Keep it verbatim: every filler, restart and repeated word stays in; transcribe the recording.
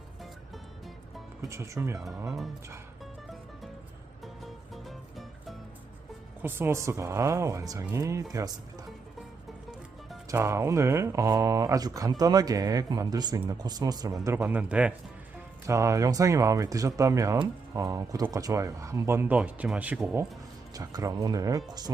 붙여주면, 자, 코스모스가 완성이 되었습니다. 자, 오늘 어, 아주 간단하게 만들 수 있는 코스모스를 만들어 봤는데, 자, 영상이 마음에 드셨다면 어, 구독과 좋아요 한 번 더 잊지 마시고, 자, 그럼 오늘 코스모스